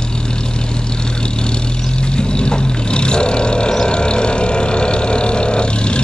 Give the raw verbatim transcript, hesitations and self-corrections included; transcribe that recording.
(no speech)